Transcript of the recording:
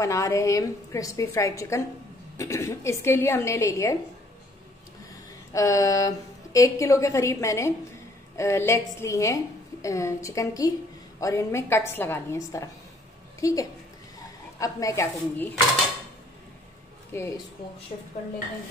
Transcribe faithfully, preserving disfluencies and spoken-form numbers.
बना रहे हैं crispy fried chicken. इसके लिए हमने ले लिया है एक किलो के करीब मैंने लेग्स ली हैं चिकन की और इनमें कट्स लगा लिए हैं इस तरह, ठीक है। अब मैं क्या करूँगी कि इसको शिफ्ट कर लेते हैं।